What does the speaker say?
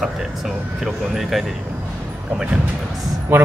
って、その記録を塗り替えれるように頑張りたいなと思います。 One